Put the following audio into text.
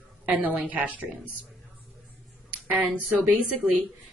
and the Lancastrians. And so basically,